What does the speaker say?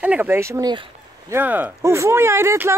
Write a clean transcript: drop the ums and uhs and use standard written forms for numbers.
En ik op deze manier. Ja. Hoe vond jij dit,